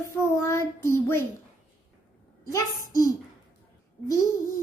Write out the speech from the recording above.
For the way. S E V.